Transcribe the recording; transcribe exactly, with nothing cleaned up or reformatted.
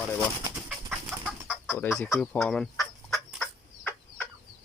ได้บ่ ตัวใดสิคือพอมัน